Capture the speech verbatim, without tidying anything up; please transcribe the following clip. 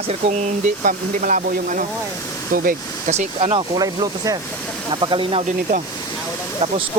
Sir, kung hindi pa, hindi malabo yung ano tubig. Kasi ano, kulay blue to, sir. Napakalinaw din ito. Tapos.